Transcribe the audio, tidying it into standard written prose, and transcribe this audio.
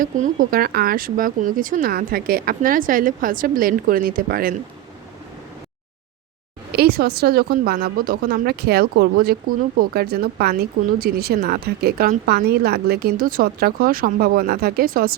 কোনো প্রকার আঁশ বা কোনো কিছু না থাকে। আপনারা চাইলে ফার্স্টে ব্লেন্ড করে নিতে পারেন। এই সসটা যখন বানাবো তখন আমরা খেয়াল করব যে কোনো প্রকার যেন পানি কোনো জিনিসে না থাকে, কারণ পানি লাগলে কিন্তু ছত্রাক হওয়ার সম্ভাবনা থাকে। সস।